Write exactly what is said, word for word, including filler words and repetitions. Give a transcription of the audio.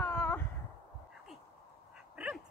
Okej. Runt.